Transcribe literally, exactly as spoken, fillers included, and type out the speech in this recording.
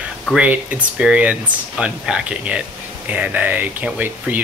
Great experience unpacking it, and I can't wait for you.